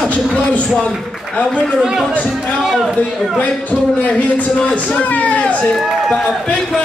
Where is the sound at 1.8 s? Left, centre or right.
Centre.